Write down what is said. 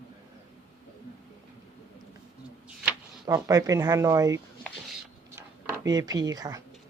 ต่อไปเป็นฮานอย VIP ค่ะ